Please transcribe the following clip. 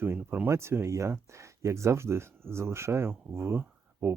Цю інформацію я, як завжди, залишаю в описі.